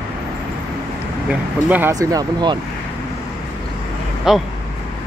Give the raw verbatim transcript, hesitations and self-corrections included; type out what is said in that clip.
เดี๋ยวมันมาหาซื้อน้ำมันห่อน เอ้า